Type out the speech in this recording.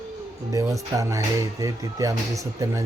देवस्थान आहे इथे, तिथे आमची सत्यनारायण.